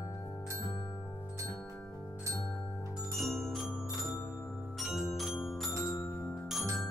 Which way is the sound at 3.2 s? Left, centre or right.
Centre.